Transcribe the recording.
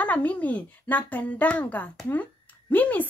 Mimi napendanga, Mimi.